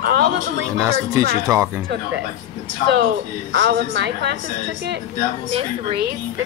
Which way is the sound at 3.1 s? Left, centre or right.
Right.